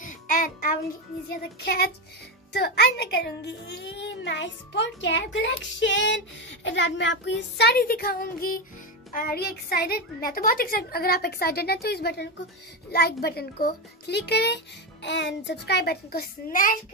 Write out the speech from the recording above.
And आऊँगी इतनी ज़्यादा कैप्स, तो आज मैं करूँगी my sport cap collection and आज मैं आपको ये सारी दिखाऊंगी। Are you excited? मैं तो बहुत एक्साइटेड। अगर आप एक्साइटेड हैं तो इस बटन को, लाइक बटन को क्लिक करें and subscribe button को स्मैश।